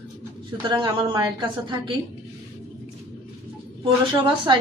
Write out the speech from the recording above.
সুতরাং আমার মায়ের কাছে থাকি। পৌরসভা।